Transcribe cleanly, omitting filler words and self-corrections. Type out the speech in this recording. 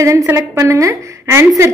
எதுன்னு செலக்ட் பண்ணுங்க. ஆன்சர்.